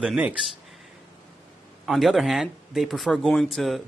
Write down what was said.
The Knicks. On the other hand, they prefer going to